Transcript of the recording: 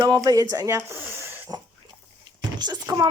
Domowe jedzenie. Wszystko mam.